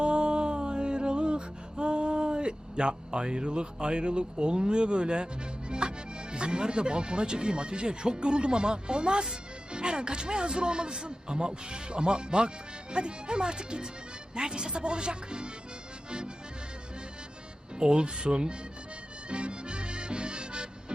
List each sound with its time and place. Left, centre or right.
0.0 s music: right
9.3 s speech: right
16.0 s accordion: right
17.7 s speech: right
19.3 s accordion: right